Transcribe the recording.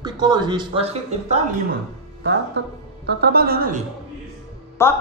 Picologista. Eu acho que ele tá ali, mano. Tá trabalhando ali.